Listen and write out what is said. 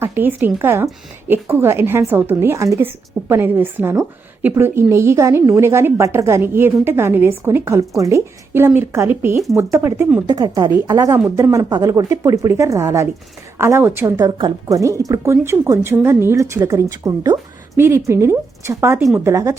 ఆ టేస్ట్ ఇంకా ఎక్కువగా ఎన్హాన్స్ అవుతుంది. అందుకే ఉప్పు అనేది వేస్తున్నాను. ఇప్పుడు ఈ నెయ్యి కానీ నూనె కానీ బటర్ కానీ ఏది ఉంటే దాన్ని వేసుకొని కలుపుకోండి. ఇలా మీరు కలిపి ముద్ద పడితే ముద్ద కట్టాలి. అలాగా ఆ ముద్దను మనం పగలగొడితే పొడి పొడిగా రాలాలి. అలా వచ్చేంత వరకు కలుపుకొని ఇప్పుడు కొంచెం కొంచెంగా నీళ్లు చిలకరించుకుంటూ మీరు ఈ పిండిని చపాతీ ముద్దలాగా